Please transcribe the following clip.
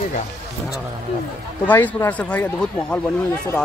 तो भाई इस प्रकार से भाई अद्भुत माहौल बनी हुई है दोस्तों।